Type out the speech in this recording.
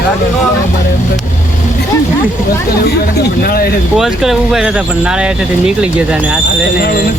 પોસ્કરે ઊભા હતા પણ નાળા હેઠેથી નીકળી ગયા હતા અને આજકાલ એને.